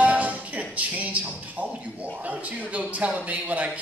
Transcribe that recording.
You can't change how tall you are. Don't you go telling me what I